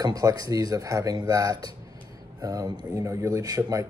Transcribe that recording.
Complexities of having that, your leadership might